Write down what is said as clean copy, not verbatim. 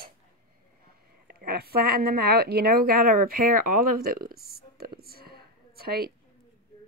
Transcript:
Gotta flatten them out, you know, gotta repair all of those tight.